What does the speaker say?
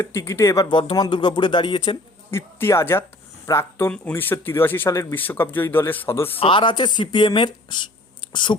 টিকিটে এবার বর্ধমান দুর্গাপুরে দাঁড়িয়েছেন কীর্তি আজাদ, প্রাক্তন 1983 সালের বিশ্বকাপ জয়ী দলের সদস্য। আর আছে সিপিএমের।